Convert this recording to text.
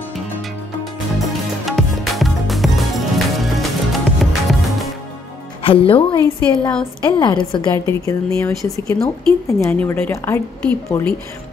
Hello ICL house, എല്ലാവരും സുഖമായിട്ടിരിക്കുന്നെന്ന് ഞാൻ വിശ്വസിക്കുന്നു. ഇന്ന് ഞാനിവിടെ ഒരു അടിപൊളി